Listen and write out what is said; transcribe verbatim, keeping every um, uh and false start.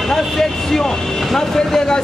Na section, na fédération.